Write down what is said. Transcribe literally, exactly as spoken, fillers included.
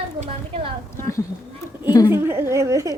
Mami kalau.